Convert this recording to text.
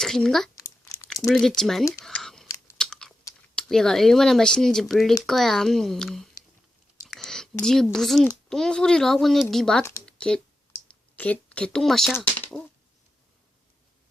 아이스크림인가? 모르겠지만 얘가 얼마나 맛있는지 모를 거야. 니 무슨 똥소리를 하고 있네. 니 맛 개똥 맛이야. 어?